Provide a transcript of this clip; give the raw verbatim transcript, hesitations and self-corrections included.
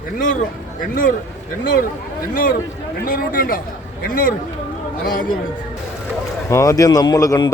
എണ്ണൂറ് രൂപ, എണ്ണൂറ്, എണ്ണൂറ്, എണ്ണൂറ്, എണ്ണൂറ് കൂട്ടിയുണ്ടോ? എണ്ണൂറ്. അതാ ആദ്യം വിളിച്ചത്. ആദ്യം നമ്മൾ കണ്ട.